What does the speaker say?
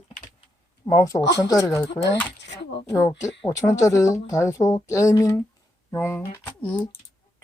마우스 5,000원짜리가 있고요. 요 5,000원짜리 다이소 게이밍용 이.